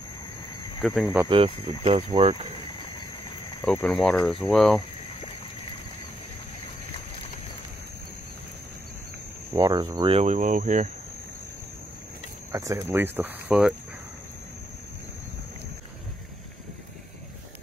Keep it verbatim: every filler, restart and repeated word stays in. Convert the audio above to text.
Good thing about this is it does work open water as well. Water's really low here. I'd say at least a foot.